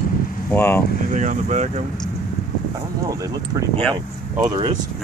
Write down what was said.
Wow. Anything on the back of them? I don't know. They look pretty blank. Yep. Oh, there is?